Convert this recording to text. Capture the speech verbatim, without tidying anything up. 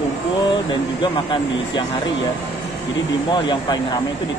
Kumpul dan juga makan di siang hari ya. Jadi di mall yang paling ramai itu di